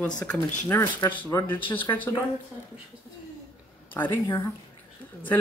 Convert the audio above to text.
Wants to come in. She never scratched the door. Did she scratch the door? I didn't hear her.